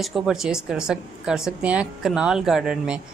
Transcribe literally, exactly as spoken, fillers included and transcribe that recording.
इसको परचेज़ कर सक कर सकते हैं कनाल गार्डन में।